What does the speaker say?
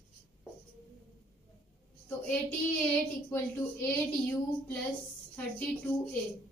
तो 88 equal to 8u plus 32a।